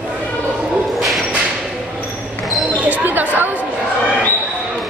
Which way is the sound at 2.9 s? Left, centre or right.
Right.